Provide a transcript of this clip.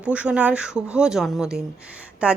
গোপুসোনার শুভ জন্মদিন। তার।